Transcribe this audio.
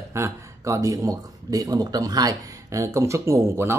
Ha. Còn điện là 120, công suất nguồn của nó.